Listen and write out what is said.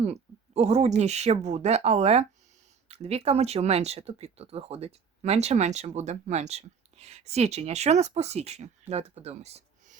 У грудні ще буде, але двійка мечів менше, тупік тут виходить. Менше, менше буде, менше. Січень. А що у нас по січню? Давайте подивимось.